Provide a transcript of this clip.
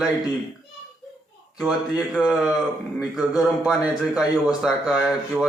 लाईटी किंवा ती एक गरम पाण्याचं काय व्यवस्था काय किंवा.